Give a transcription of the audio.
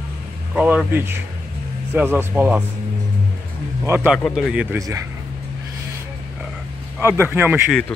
Color Beach, Caesars Palace. Вот так вот, дорогие друзья. Отдохнем еще и тут.